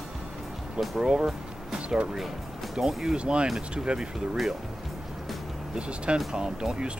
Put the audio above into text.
Flip her over, start reeling. Don't use line, it's too heavy for the reel. This is 10 pound, don't use